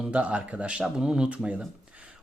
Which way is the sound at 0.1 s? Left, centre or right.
Right.